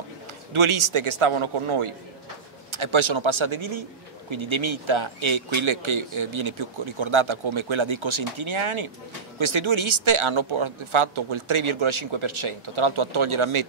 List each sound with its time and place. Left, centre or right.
0.5 s a man's voice: right